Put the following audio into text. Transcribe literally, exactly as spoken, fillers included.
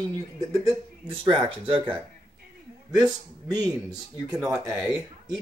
You, the, the, the distractions, okay. This means you cannot A, eat.